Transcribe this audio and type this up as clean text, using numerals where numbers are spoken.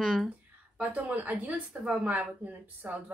Потом он 11 мая вот мне написал.